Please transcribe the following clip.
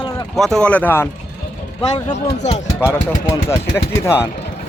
কত বলে ধান? 1250। 1250। এটা কি ধান?